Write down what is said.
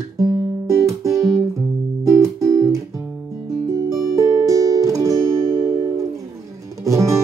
(no speech)